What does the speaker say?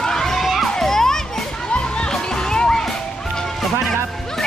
สัมภาษณ์นะครับ